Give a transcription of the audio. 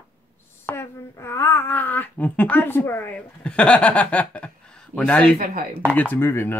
7. Ah! I just where I am. Well, now you get to move him now.